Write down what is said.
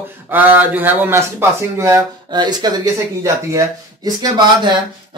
जो है वो मैसेज पासिंग जो है इसके जरिए से की जाती है। इसके बाद है।